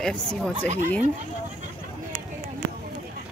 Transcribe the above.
FC ho chu ahin.